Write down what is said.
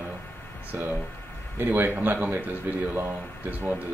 So anyway, I'm not gonna make this video long. Just wanted to